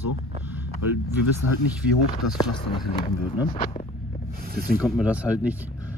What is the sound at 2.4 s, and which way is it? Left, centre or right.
Speech, centre.